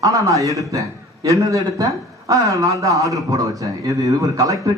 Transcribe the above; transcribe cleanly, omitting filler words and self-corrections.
ஆனா நான் எடுத்தேன். என்னது எடுத்தேன்? நான் தான் ஆர்டர் போட வச்சேன். இது ஒரு கலெக்டர்.